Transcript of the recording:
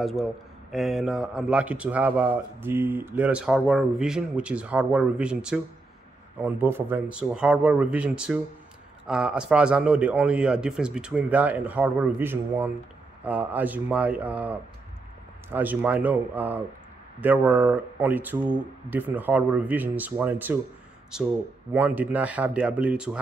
As well. And I'm lucky to have the latest hardware revision, which is hardware revision 2 on both of them. So hardware revision 2, as far as I know, the only difference between that and hardware revision 1, as you might know, there were only two different hardware revisions, 1 and 2. So one did not have the ability to